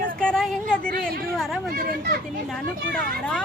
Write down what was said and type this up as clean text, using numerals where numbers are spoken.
ನಮಸ್ಕಾರ, ಹೆಂಗದಿರಿ ಎಲ್ಲರೂ? ಆರಾಮದಿರಿ ಅನ್ಕೋತೀನಿ. ನಾನು ಕೂಡ ಆರಾಮ.